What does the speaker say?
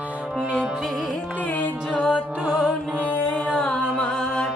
নিভৃতে যতনে আমার।